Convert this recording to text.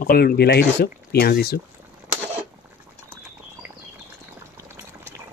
অকল বিলাহী দিছোঁ, পিঁয়াজ দিছোঁ।